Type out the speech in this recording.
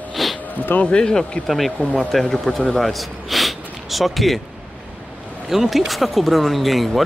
Então eu vejo aqui também como uma terra de oportunidades. Só que eu não tenho que ficar cobrando ninguém. Olha.